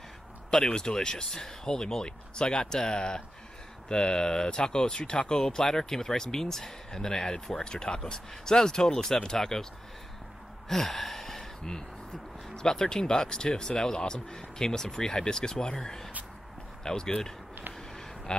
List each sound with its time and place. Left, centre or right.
0.5 s speech: centre
10.7 s gasp: centre
12.5 s speech: centre
17.7 s a sound: centre